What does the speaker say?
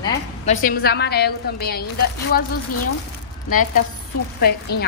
Né? Nós temos amarelo também ainda e o azulzinho, né? Tá super em